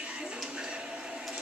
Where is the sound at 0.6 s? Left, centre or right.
Centre.